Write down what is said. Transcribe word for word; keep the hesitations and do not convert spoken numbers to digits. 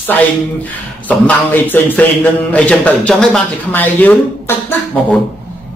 សែងសំណង់អីផ្សេងផ្សេងនឹងអីចឹងទៅ។ អញ្ចឹងហើយបានជាខ្មែរយើងតិចណាស់បងប្អូន។